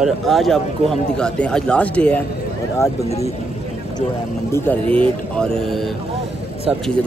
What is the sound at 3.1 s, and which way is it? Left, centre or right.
Speech, left.